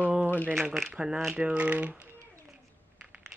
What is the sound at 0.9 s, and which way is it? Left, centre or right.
Speech, centre.